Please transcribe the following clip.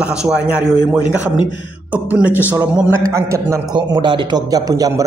Laxas waa ñaar yooyu mooy li nga xam ni ëpp na ci solo. Moom nag enquête nan ko, mu daal di toog jàpp njàmbaram.